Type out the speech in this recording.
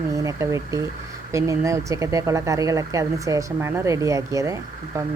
മീനൊക്കെ വെട്ടി. പിന്നെ ഇന്ന് ഉച്ചക്കത്തേക്കുള്ള കറികളൊക്കെ അതിന് ശേഷമാണ് റെഡിയാക്കിയത്. അപ്പം.